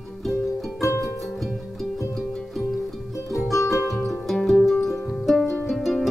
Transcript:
(no speech)